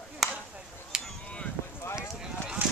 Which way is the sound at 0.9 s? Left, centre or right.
Centre.